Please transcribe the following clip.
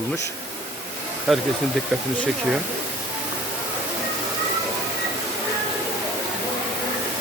Olmuş. Herkesin dikkatini çekiyor.